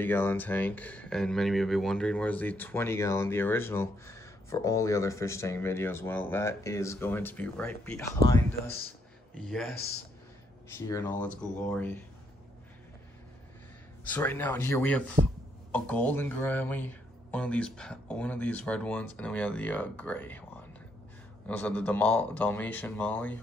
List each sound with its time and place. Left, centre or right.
0.0 s speech: centre
9.4 s speech: centre
10.9 s speech: centre
14.0 s speech: centre
21.5 s speech: centre